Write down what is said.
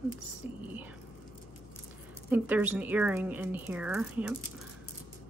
Let's see. I think there's an earring in here. Yep.